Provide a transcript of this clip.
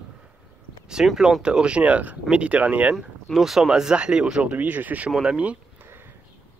C'est une plante originaire méditerranéenne. Nous sommes à Zahlé aujourd'hui, je suis chez mon ami.